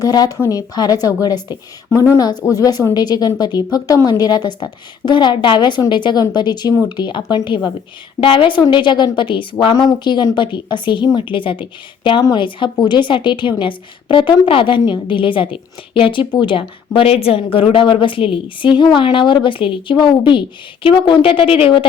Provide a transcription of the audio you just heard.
घरात होणे फारच अवघड असते. म्हणूनच उजव्या सोंडेचे गणपती फक्त मंदिरात असतात. घरात डाव्या सोंडेच्या गणपतीची मूर्ती आपण ठेवावी. डाव्या सोंडेच्या गणपतीस वाममुखी गणपती असेही म्हटले जाते. त्यामुळेच हा पूजेसाठी ठेवण्यास प्रथम प्राधान्य दिले जाते. याची पूजा बरेच जण गरुडावर बसलेली, सिंह वाहनावर बसलेली किंवा उभी किंवा कोणत्या तरी देवता.